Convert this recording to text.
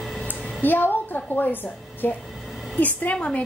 E a outra coisa que é extremamente